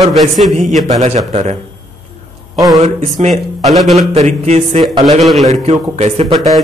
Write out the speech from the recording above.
और वैसे भी ये पहला चैप्टर है और इसमें अलग अलग तरीके से अलग अलग लड़कियों को कैसे पटाया।